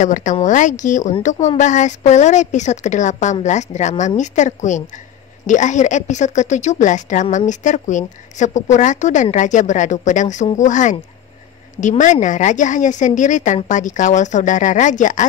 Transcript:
Bertemu lagi untuk membahas spoiler episode ke-18 drama Mr. Queen. Di akhir episode ke-17 drama Mr. Queen, sepupu ratu dan raja beradu pedang sungguhan, di mana raja hanya sendiri tanpa dikawal saudara raja.